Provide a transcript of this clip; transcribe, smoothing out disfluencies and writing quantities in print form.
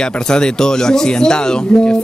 A pesar de todo lo accidentado que